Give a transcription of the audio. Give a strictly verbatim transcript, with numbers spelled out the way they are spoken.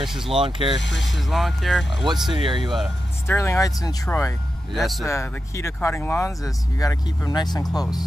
Chris's Lawn Care. Chris's Lawn Care. Uh, what city are you out of? Sterling Heights and Troy. That's Yes, sir. the, the key to cutting lawns is you got to keep them nice and close.